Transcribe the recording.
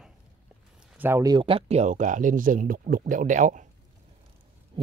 Giao lưu các kiểu cả, lên rừng đục đục đẽo đẽo.